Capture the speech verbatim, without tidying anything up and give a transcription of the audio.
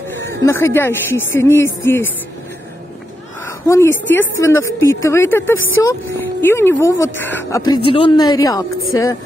Находящийся не здесь, он, естественно, впитывает это все, и у него вот определенная реакция.